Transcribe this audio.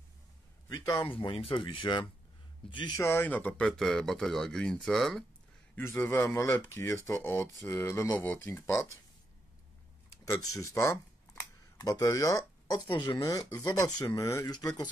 Witam w moim serwisie. Dzisiaj na tapetę bateria Greencell. Już zerwałem nalepki, jest to od Lenovo ThinkPad T300. Bateria. Otworzymy, zobaczymy. Już lekko.